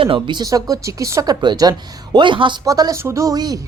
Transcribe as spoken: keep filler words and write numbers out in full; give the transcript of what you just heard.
জন্য বিশেষজ্ঞ চিকিৎসকের প্রয়োজন। ওই হাসপাতালে শুধুই।